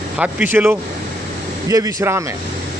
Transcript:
हाथ पीछे लो, ये विश्राम है।